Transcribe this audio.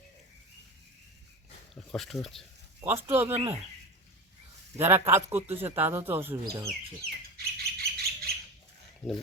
কষ্ট হচ্ছে। কষ্ট হবে না, যারা কাজ করতেছে তাদের তো অসুবিধা হচ্ছে। মানে।